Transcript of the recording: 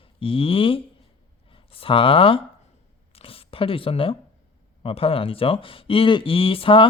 2, 4, 8도 있었나요? 아, 8은 아니죠. 1, 2, 4,